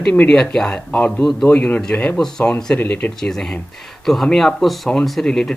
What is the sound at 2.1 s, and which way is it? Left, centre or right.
Speech, centre.